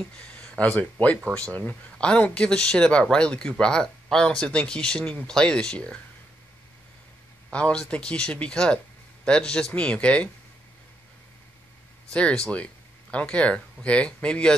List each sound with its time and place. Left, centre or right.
0.2 s speech: centre
7.5 s speech: centre
12.1 s speech: centre